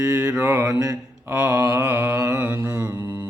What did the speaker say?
কিরণে আনন্দ।